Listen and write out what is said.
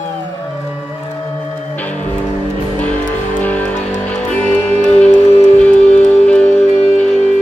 (no speech)